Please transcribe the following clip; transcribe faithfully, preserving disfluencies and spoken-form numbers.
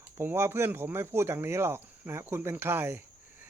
ผมว่าเพื่อนผมไม่พูดอย่างนี้หรอกนะคุณเป็นใคร